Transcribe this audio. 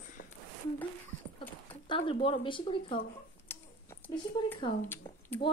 তাড়াতাড়ি বড় বেশি করে খাও, বেশি করে খাও।